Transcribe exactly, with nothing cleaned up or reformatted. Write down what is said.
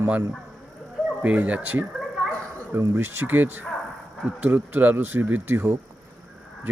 সম্মান পেয়ে যাচ্ছি এবং বৃশ্চিকের উত্তরোত্তর আরও শ্রীবৃদ্ধি হোক।